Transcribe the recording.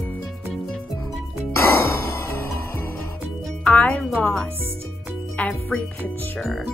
I lost every picture.